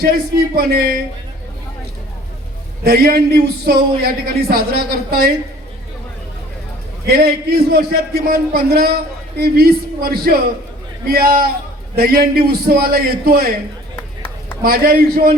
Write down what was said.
यशस्वीपणे दहीहंडी उत्सव या ठिकाणी साजरा करतायत. गेल्या 21 वर्षात किमान 15 ते 20 वर्ष मी या दहीहंडी उत्सवाला येतोय. माझ्या हिशोबाने.